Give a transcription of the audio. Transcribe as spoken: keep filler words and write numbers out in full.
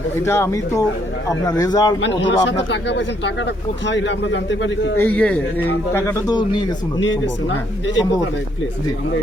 এটা আমি তো আপনার রেজাল্ট অথবা মানে ওনার সাথে আপনার টাকা পাইছেন, টাকাটা কোথায় এটা আমরা জানতে পারি কি? এই ইয়ে এই টাকাটা তো নিয়ে গেছে ওনারা, নিয়ে গেছে না? হ্যাঁ, এই- এই সম্ভবত। কথাটাই, please। জি। আমরা।